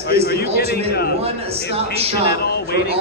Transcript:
Are you getting one-stop shop? At all, waiting?